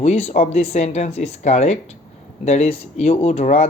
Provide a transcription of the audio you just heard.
Which of the sentence is correct? That is, you would rather.